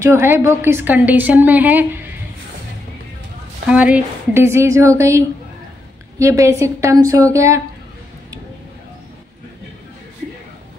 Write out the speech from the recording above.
जो है वो किस कंडीशन में है, हमारी डिजीज़ हो गई, ये बेसिक टर्म्स हो गया।